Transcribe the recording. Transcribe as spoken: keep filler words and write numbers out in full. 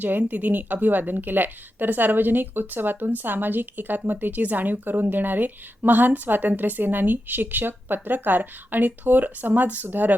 जयंतीदिनी अभिवादन केलंय. तर सार्वजनिक उत्सवातून सामाजिक एकात्मतेची जाणीव करून देणारे महान स्वातंत्र्यसेनानी, शिक्षक, पत्रकार आणि थोर समाजसुधारक.